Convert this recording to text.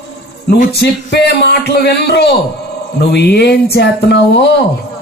నువ్వు చెప్పే మాటలు వినరు, నువ్వు ఏం చేస్తున్నావో.